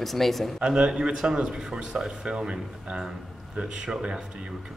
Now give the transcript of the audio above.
It's amazing. And you were telling us before we started filming that shortly after you were